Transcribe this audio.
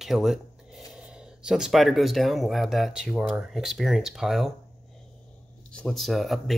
Kill it. So the spider goes down. We'll add that to our experience pile. So let's update.